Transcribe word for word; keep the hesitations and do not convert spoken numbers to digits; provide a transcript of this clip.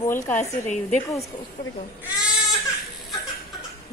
बोल कहाँ से रही हूँ, देखो उसको, उसको देखो।